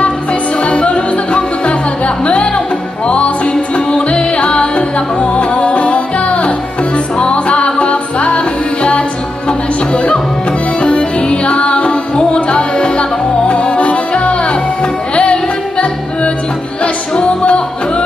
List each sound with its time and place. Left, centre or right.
0.0 s music: left
9.5 s music: left
16.8 s music: left